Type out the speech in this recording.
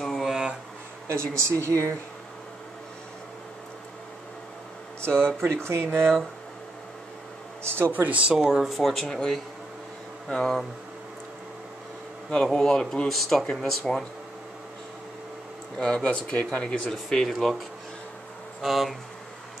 So as you can see here, it's pretty clean now. Still pretty sore, unfortunately. Not a whole lot of blue stuck in this one. But that's okay, it kind of gives it a faded look.